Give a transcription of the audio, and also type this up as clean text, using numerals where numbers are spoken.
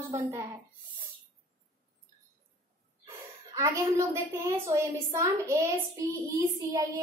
बनता है। आगे हम लोग देखते हैं SOM some, SPECIA।